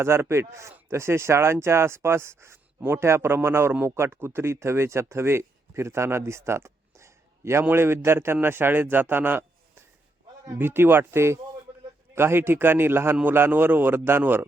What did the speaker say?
बाजारपेठ तसेच शाळांच्या आसपास मोठ्या प्रमाणावर मोकाट कुत्री थवेच्या थवे फिरताना दिसतात. यामुळे विद्यार्थ्यांना शाळेत जाताना भीती वाटते. काही ठिकाणी लहान मुलांवर व वृद्धांवर.